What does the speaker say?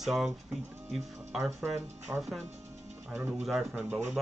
Song feat if Arfan. I don't know who's Arfan, but we're about